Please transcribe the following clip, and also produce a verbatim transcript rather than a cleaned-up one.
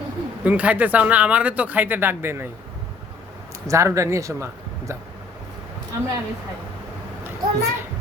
তুমি খাইতে চাও না? আমারে তো খাইতে ডাক দেয় নাই। ঝাড়ুটা নিয়ে এসো মা, যাও। আমরা আগে খাই। তোমার।